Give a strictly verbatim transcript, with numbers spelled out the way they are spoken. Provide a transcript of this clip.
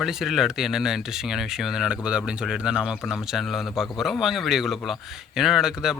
மல்லி சீரியல் அடுத்து என்னென்ன இன்ட்ரெஸ்டிங்கான விஷயம் வந்து நடக்க போகுது அப்படின்னு சொல்லிட்டு தான் நாம இப்போ நம்ம சேனலில் வந்து பார்க்க போகிறோம். வாங்க வீடியோக்குள்ளே போகலாம். என்ன நடக்குது?